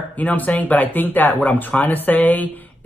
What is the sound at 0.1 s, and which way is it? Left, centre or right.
Speech, left.